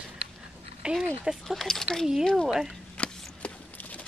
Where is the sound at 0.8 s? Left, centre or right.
Centre.